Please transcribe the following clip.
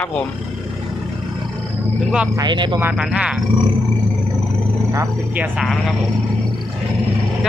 ครับผม ถึงรอบไถในประมาณ1,500ครับเป็นเกียร์3นะครับผม